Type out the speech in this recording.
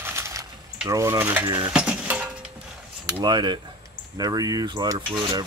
Throw it under here, light it. Never use lighter fluid ever.